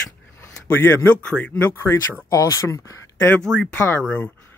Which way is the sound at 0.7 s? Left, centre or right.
Left.